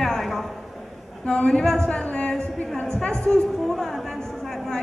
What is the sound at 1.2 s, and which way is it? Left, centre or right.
A man's voice, centre.